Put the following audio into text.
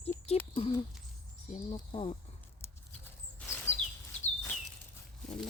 จิบจิบ เสียงนกฮ้อง